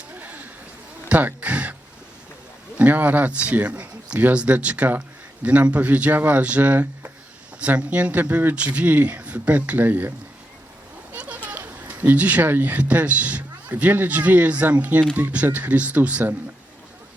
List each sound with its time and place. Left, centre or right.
0.1 s a sound: right
2.7 s a man's voice: right
11.2 s speech: right